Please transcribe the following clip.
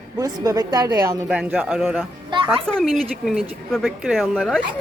Burası bebekler reyonu bence Aurora. Baksana minicik minicik bebek reyonları. Ay.